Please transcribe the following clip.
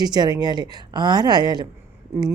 ഇറങ്ങിയാൽ ആരായാലും നീ.